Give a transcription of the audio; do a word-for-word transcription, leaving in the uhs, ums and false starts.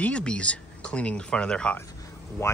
These bees cleaning the front of their hive. Why?